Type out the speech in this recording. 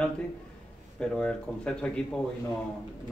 Pero el concepto de equipo hoy no.